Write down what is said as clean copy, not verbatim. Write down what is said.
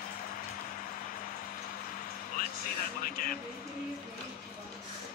Let's see that one again.